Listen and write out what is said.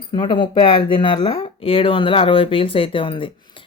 136 దినార్ల 760 peels అయితే ఉంది.